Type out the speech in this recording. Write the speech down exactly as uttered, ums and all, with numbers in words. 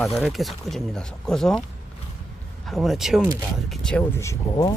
이렇게 섞어줍니다. 섞어서 화분에 채웁니다. 이렇게 채워주시고.